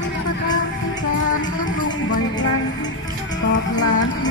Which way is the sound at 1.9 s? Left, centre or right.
Centre.